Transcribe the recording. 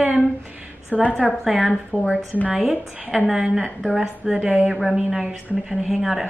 So that's our plan for tonight. And then the rest of the day, Remy and I are just gonna kind of hang out at